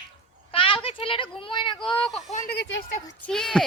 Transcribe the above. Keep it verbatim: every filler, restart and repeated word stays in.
কালকে ছেলেটা ঘুমোয় না গো, কখন থেকে চেষ্টা করছি।